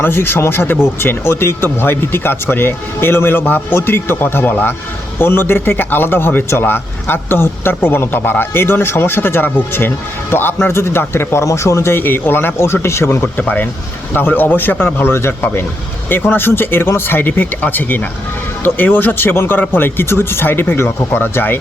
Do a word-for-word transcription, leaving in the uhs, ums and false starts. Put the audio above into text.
মানসিক সমস্যাতে ভুগছেন, অতিরিক্ত ভয়ভীতি কাজ করে, এলোমেলো ভাব, অতিরিক্ত কথা বলা, অন্যদের থেকে আলাদাভাবে চলা, আত্মহত্যার প্রবণতা বাড়া, এই ধরনের সমস্যাতে যারা ভুগছেন, তো আপনারা যদি ডাক্তারের পরামর্শ অনুযায়ী এই ওলান্যাপ ঔষধটি সেবন করতে পারেন, তাহলে অবশ্যই আপনারা ভালো রেজাল্ট পাবেন। এখন আসুন যে এর কোনো সাইড ইফেক্ট আছে কি না। তো এই ঔষধ সেবন করার ফলে কিছু কিছু সাইড ইফেক্ট লক্ষ্য করা যায়।